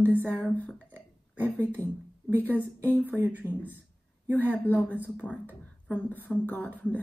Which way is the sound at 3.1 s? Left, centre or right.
Right.